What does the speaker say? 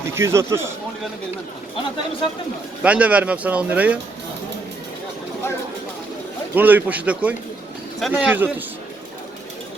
230. 10 liranı vermem. Anahtarımı sattın mı? Ben de vermem sana 10 lirayı. Bunu da bir poşete koy. Sen ne yaptın? 230.